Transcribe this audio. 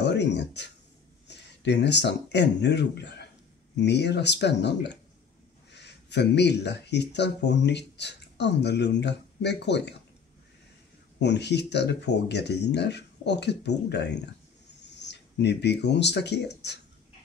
Gör inget. Det är nästan ännu roligare, mera spännande. För Milla hittar på nytt, annorlunda med kojan. Hon hittade på gardiner och ett bord där inne. Nu bygger hon staket.